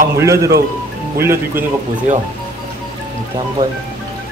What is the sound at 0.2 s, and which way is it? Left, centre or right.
Speech, centre.